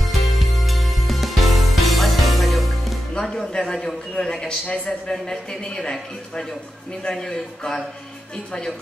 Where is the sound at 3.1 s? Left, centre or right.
Centre.